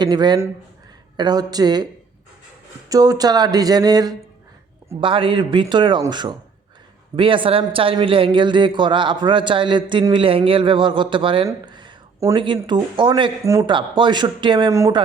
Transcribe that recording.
নেবেন। এটা হচ্ছে চৌচালা ডিজাইনের বাড়ির ভিতরের অংশ। BSRM 4 milli angle দিয়ে করা। আপনারা চাইলে 3 মিলি অ্যাঙ্গেল ব্যবহার করতে পারেন। উনি কিন্তু অনেক মোটা, 65 mm মোটা।